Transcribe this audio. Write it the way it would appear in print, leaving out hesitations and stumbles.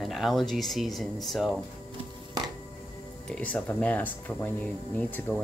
And allergy season, so get yourself a mask for when you need to go.